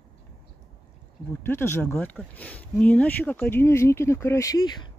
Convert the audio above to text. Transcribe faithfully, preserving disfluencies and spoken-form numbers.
Вот это загадка. Не иначе, как один из Никиных карасей.